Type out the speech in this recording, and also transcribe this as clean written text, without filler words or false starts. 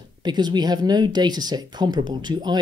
Because we have no dataset comparable to